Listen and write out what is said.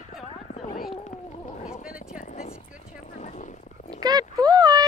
Dog, though, eh? He's been this good temperament. Good boy.